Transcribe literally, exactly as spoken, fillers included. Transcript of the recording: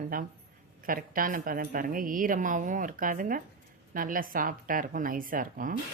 தான் கரெக்டான பதம் பாருங்கள். ஈரமாகவும் இருக்காதுங்க, நல்லா சாஃப்டாக இருக்கும், நைஸாக இருக்கும்.